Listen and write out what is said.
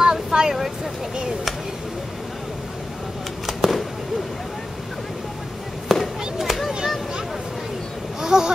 All the fireworks at the end. Oh.